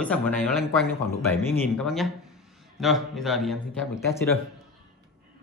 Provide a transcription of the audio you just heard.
Sản phẩm này nó loanh quanh khoảng độ 70.000 các bác nhé. Rồi, bây giờ thì em xin phép được test chế đơn.